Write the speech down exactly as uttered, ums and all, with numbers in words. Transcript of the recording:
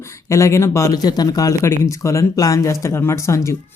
ఎలాగైనా బాలు చేత తన కాళ్ళు కడిగించుకోవాలని ప్లాన్ చేస్తాడు అనమాట సంజు.